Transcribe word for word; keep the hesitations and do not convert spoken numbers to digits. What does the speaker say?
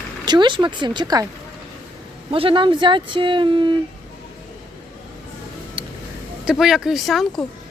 Чуєш, Максим, чекай. Може, нам взяти. Ем... Типу як вівсянку?